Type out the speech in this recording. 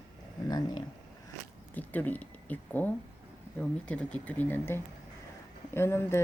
해놨네요. 귀뚜리 있고 요 밑에도 귀뚜리 있는데 요 놈들.